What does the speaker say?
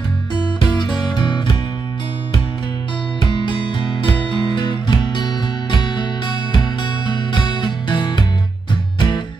(no speech)